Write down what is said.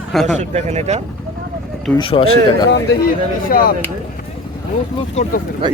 দর্শক দেখেন এটা 280 টাকা। লুজ লুজ করতেছে।